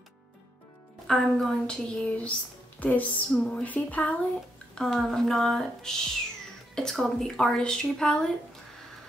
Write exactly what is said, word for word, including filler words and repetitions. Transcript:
I'm going to use this Morphe palette. Um, I'm not sure. It's called the Artistry palette.